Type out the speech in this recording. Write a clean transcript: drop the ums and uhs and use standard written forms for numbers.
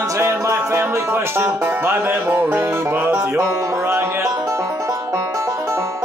And my family question my memory, but the older I get.